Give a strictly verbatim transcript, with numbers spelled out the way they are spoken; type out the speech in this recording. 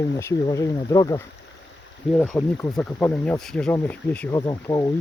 Na siebie, uważajmy na drogach. Wiele chodników w Zakopanem nieodśnieżonych, piesi chodzą po ulicy.